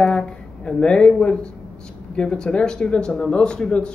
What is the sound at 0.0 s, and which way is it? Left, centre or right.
Speech, centre.